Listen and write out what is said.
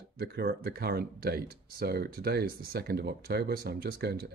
the current date. So today is the 2nd of October, so I'm just going to